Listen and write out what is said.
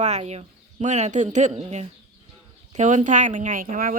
ว่าอยู่ มื้อนั้นทึ่นๆ อยู่ แถวหนทางน่ะไงเข้ามา